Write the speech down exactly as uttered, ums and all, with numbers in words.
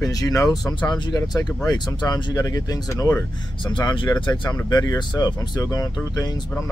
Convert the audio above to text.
You know, sometimes you gotta take a break. Sometimes you gotta get things in order. Sometimes you gotta take time to better yourself. I'm still going through things, but I'm not.